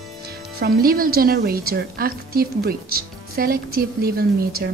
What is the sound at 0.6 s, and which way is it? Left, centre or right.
A woman's voice, right.